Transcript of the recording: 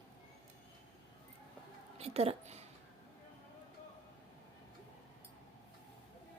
ಈ ಥರ.